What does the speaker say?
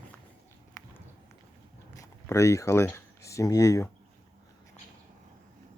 Приїхали з сім'єю.